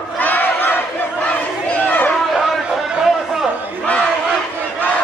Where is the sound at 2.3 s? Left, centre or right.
Centre.